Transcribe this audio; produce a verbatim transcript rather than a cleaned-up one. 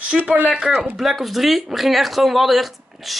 Super lekker op Black Ops drie. We gingen echt gewoon, we hadden echt.